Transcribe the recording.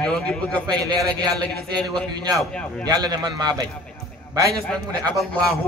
Ñoo ngi bëgg a fay leer ak Yàlla gi seeni wax yu ñaaw. Yàlla ne man maa bañ. Baay Ñas nag mu ne aballahu.